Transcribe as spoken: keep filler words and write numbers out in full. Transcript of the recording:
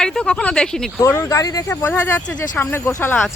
গাড়ি তো কখনো দেখিনি। গরুর গাড়ি দেখে বোঝা যাচ্ছে যে সামনে গোশালা আছে।